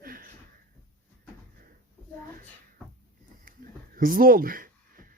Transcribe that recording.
Hızlı ol.